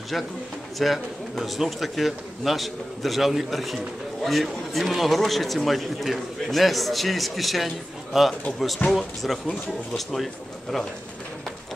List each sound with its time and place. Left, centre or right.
0.1 s a man's voice: centre